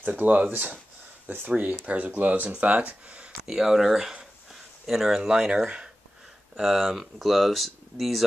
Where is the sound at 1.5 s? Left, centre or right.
Right.